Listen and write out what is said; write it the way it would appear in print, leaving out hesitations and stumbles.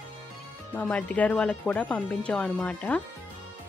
మా మరిది గారు వాళ్ళకి కూడా పంపించాం అనమాట.